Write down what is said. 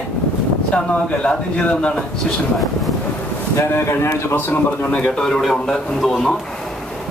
ശാന്തമാക്കുകയല്ല. ആദ്യം ചെയ്തത് എന്താണ്? ശിഷ്യന്മാർ. ഞാൻ കഴിഞ്ഞ ആഴ്ച പ്രസംഗം പറഞ്ഞുകൊണ്ട് കേട്ടവരിവിടെ ഉണ്ട് എന്ന് തോന്നുന്നു.